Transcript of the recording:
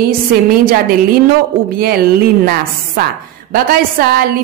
Semilla de lino oubyen linasa. Bagay sa li.